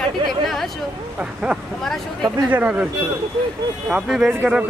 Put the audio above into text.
Aunty देखना है show, हमारा शो। कपिल शर्मा का काफी वेट कर रहे।